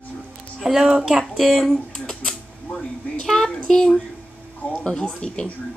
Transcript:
Hello, Captain. Captain. Oh, he's sleeping.